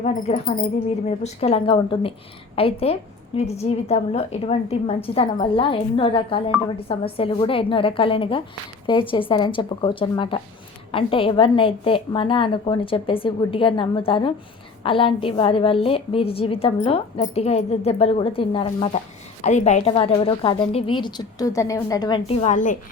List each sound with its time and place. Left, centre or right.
0.0 s a woman's voice: left